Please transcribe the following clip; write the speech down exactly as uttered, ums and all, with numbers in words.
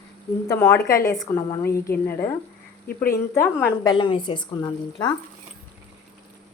ఇంత మామిడికాయలు వేసుకున్నాం మనం ఈ గిన్నెడు. ఇప్పుడు ఇంత మనం బెల్లం వేసేసుకుందాం దీంట్లో.